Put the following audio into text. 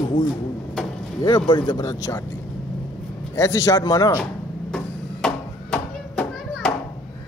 हुई हुई, ये बड़ी ज़बरदस्त शॉट थी, ऐसी शॉट माना।